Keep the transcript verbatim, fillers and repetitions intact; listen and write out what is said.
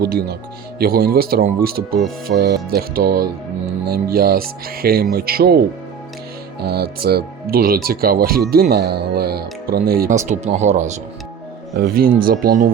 Будинок. Його інвестором виступив е, дехто на ім'я Хейме Чоу. Е, Це дуже цікава людина, але про неї наступного разу. Він запланував.